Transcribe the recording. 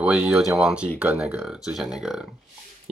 我已经有点忘记跟那个之前那个。